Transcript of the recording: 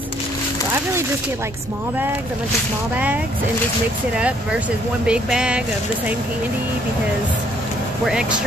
So I really just get like small bags, a bunch of small bags, and just mix it up versus one big bag of the same candy because we're extra.